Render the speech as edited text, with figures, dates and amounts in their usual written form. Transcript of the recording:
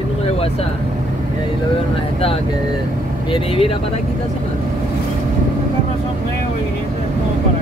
El número de WhatsApp. Y ahí lo veo en las estadas que viene y vira para aquí esta semana. Los carros son nuevos y eso es como para.